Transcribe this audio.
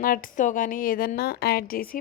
నట్స్తో కానీ ఏదన్నా యాడ్ చేసి.